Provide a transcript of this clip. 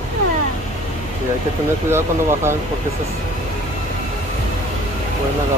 Sí, hay que tener cuidado cuando bajan porque esas pueden agarrar.